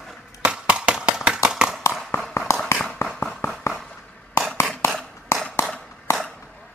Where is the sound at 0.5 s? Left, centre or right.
Right.